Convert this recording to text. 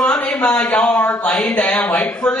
I'm in my yard laying down, waiting for